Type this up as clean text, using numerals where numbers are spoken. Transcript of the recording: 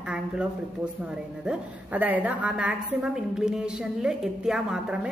Angle of repose എന്ന് പറയുന്നത്. അതായത് ആ മാക്സിമം ഇൻക്ലിനേഷനിൽ എത്തിയാൽ മാത്രമേ